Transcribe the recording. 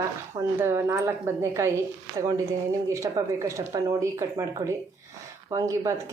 ಒಂದು 4 ಬದನೆಕಾಯಿ ತಗೊಂಡಿದ್ದೀನಿ. ನಿಮ್ಗೆ ಎಷ್ಟಪ್ಪ ಬೇಕಷ್ಟಪ್ಪ ನೋಡಿ ಕಟ್ ಮಾಡ್ಕೊಳ್ಳಿ. ವಾಂಗಿಬಾತ್ಗೆ.